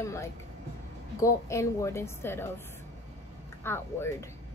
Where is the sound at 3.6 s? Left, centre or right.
Centre.